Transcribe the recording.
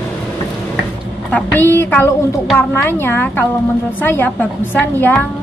Tapi kalau untuk warnanya, kalau menurut saya bagusan yang